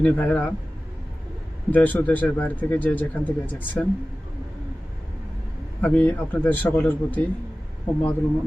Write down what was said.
ভাইরা, দেশ ও দেশের বাইরে থেকে যে যেখান থেকে দেখছেন, আমি আপনাদের সকলের প্রতি উম্মাহাতুল।